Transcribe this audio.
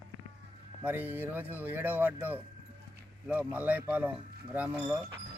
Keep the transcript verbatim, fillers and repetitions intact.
మరి ఈరోజు ఏడో వార్డులో మల్లయ్యపాలెం గ్రామంలో.